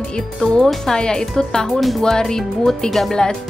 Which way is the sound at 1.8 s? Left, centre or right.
Centre.